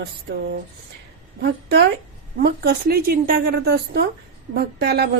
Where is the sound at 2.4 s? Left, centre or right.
Right.